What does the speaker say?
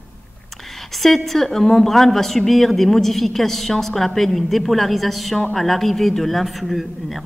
Cette membrane va subir des modifications, ce qu'on appelle une dépolarisation à l'arrivée de l'influx nerveux.